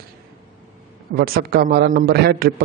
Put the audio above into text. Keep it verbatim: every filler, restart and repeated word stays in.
WhatsApp का हमारा number है ट्रिपल।